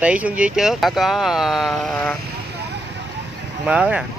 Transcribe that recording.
Tí xuống dưới trước có mớ nè.